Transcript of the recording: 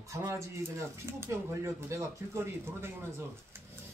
강아지 그냥 피부병 걸려도 내가 길거리 돌아다니면서.